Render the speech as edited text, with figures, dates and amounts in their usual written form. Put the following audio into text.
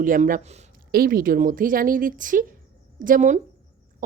আমরা এই ভিডিওর মধ্যেই জানিয়ে দিচ্ছি। যেমন।